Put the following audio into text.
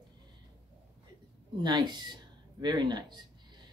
Nice, very nice.